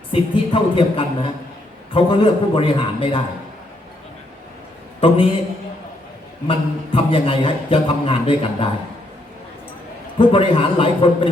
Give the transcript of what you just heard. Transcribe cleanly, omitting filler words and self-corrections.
สิทธิเท่าเทียมกันนะเขาก็เลือกผู้บริหารไม่ได้ ตรงนี้ มันทำยังไงฮะจะทำงานด้วยกันได้ ผู้บริหารหลายคนเป็น